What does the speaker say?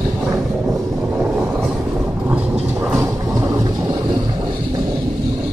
(no speech)